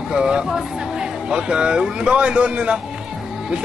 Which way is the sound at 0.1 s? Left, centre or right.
Centre.